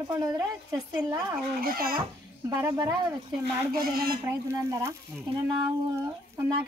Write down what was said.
ಕರ್ಕೊಂಡು ಹೋದ್ರೆ ಚೆಸ್ ಇಲ್ಲ, ಹೋಗ್ಬಿಟ್ಟವ. ಬರ ಬರ ಮಾಡ್ಬೋದು ಏನಾನ ಪ್ರಯತ್ನ ಅಂದಾರ. ಇನ್ನು ನಾವು ಒಂದು 4.